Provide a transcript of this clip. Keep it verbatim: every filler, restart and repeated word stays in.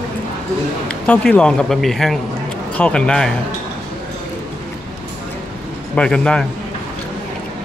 เท่าที่ลองกับบะหมี่แห้งเข้ากันได้ฮะ ไปกันได้